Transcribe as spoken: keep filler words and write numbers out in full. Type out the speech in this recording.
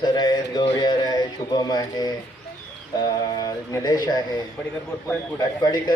Sir आहेत, गौरियार आहे, शुभम आहे, अं, निलेश आहे, आटपाडीकर.